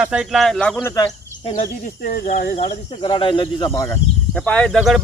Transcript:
साईडला आहे, लागूनच आहे. हे नदी दिसते, हे झाडं दिसते, गराड आहे, नदीचा भाग आहे. हे पाय दगड.